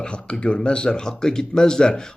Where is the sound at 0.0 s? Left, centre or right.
Left.